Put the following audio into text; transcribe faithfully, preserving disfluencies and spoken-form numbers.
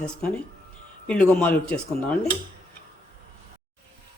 చేసుకొని ఇల్లు గుమ్మాలు చేసుకుందామండి.